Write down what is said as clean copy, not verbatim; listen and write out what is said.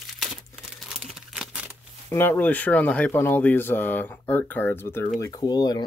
I'm not really sure on the hype on all these art cards, but they're really cool. I don't